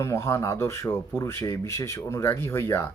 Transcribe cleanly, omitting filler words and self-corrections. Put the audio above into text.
মহান আদর্শ পুরুষে বিশেষ অনুরাগী হইয়া।